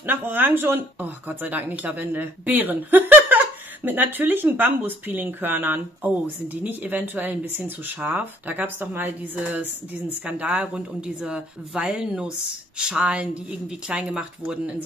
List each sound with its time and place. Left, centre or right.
0.0 s speech: right; by 14.8 s centre